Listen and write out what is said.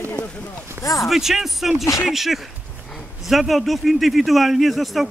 Zwycięzcą dzisiejszych zawodów indywidualnie został